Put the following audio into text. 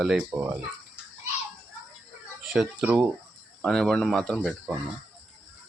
బలైపోవాలి. శత్రువు అనేవాడిని మాత్రం పెట్టుకోను.